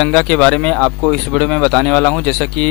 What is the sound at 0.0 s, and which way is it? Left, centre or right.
Speech, centre.